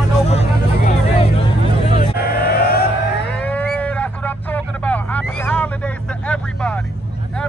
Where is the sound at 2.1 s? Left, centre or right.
Left.